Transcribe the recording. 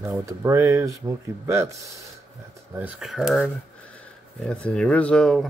Now with the Braves, Mookie Betts. That's a nice card. Anthony Rizzo.